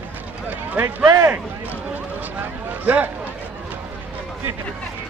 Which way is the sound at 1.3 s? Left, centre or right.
Right.